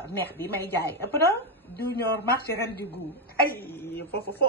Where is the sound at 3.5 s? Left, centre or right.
Centre.